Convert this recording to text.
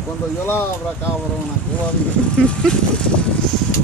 Cuando yo la abra, cabrona, ¿qué va a decir?